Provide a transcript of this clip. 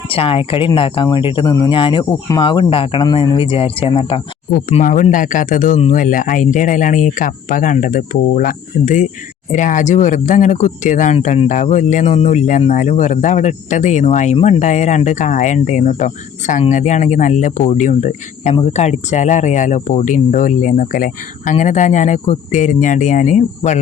ചായക്കടി ഉണ്ടാക്കാൻ വേണ്ടിയിട്ട് നിന്നു. ഞാൻ ഉപ്മാവ് ഉണ്ടാക്കണം എന്ന് വിചാരിച്ചേന്നു കേട്ടോ. ഉപ്മാവ് ഉണ്ടാക്കാത്തതൊന്നുമല്ല, അതിന്റെ ഇടയിലാണ് ഈ കപ്പ കണ്ടത്, പൂള. ഇത് രാജു വെറുതെ അങ്ങനെ കുത്തിയതാണ് കേട്ടോ, ഉണ്ടാവില്ലെന്നൊന്നുമില്ല, എന്നാലും വെറുതെ അവിടെ ഇട്ടതേന്നു. അയിമ ഉണ്ടായ രണ്ട് കായ ഉണ്ടായിരുന്നു കേട്ടോ. സംഗതിയാണെങ്കിൽ നല്ല പൊടിയുണ്ട്, നമുക്ക് കടിച്ചാലറിയാലോ പൊടി ഉണ്ടോ ഇല്ലേന്നൊക്കെ അല്ലേ. അങ്ങനെ താ ഞാൻ കുത്തി അരിഞ്ഞാണ്ട് ഞാൻ.